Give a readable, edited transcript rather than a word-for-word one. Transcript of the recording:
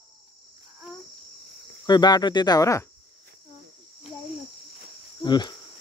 खोइ बाटो त्यता हो र? ल।